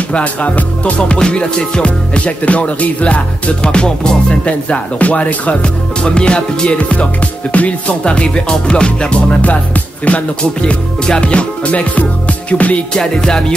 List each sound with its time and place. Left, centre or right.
0.1 s music: left
3.7 s music: left
4.5 s music: left
5.6 s music: left
8.0 s music: left
10.6 s music: left
12.9 s music: centre